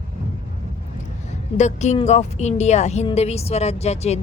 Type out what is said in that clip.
The king of India, हिंदवी स्वराज्याचे.